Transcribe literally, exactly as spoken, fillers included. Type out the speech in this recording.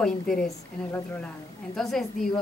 Interés en el otro lado. Entonces digo,